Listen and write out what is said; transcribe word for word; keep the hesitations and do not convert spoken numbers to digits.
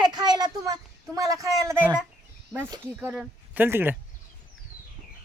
खायला तुम्हा तुम्हाला खायला द्यायला बस की करून. चल तिकडे.